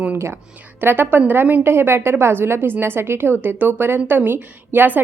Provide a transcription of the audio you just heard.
घ्या. तर आता 15 मिनटं हे बॅटर बाजूला भिजण्यासाठी ठेवते. तोपर्यंत मी यासाठी